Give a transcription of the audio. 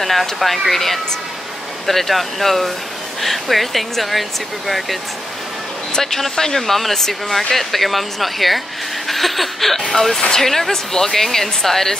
Now to buy ingredients, but I don't know where things are in supermarkets. It's like trying to find your mum in a supermarket, but your mum's not here. I was too nervous vlogging inside a